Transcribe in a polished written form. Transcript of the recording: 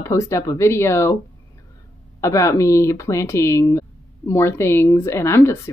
Post up a video about me planting more things, and I'm just